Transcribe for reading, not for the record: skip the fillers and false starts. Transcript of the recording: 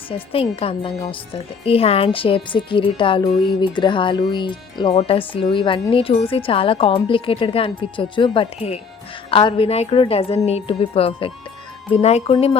చేస్తే ఇంకా అందంగా వస్తుంది. ఈ హ్యాండ్ షేప్స్, కిరీటాలు, ఈ విగ్రహాలు, ఈ లోటస్లు ఇవన్నీ చూసి చాలా కాంప్లికేటెడ్గా అనిపించవచ్చు. But hey, hour వినాయకుడు doesn't need to be perfect. వినాయకుడిని.